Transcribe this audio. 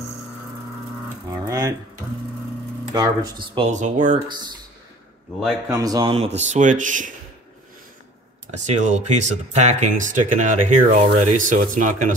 All right, garbage disposal works. The light comes on with a switch. I see a little piece of the packing sticking out of here already, so it's not gonna